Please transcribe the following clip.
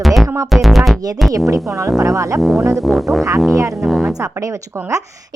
வேகமாக போயிருக்கலாம், எது எப்படி போனாலும் பரவாயில்ல, போனது போட்டும் ஹாப்பியாக இருந்த மூமெண்ட்ஸ் அப்படியே வச்சுக்கோங்க.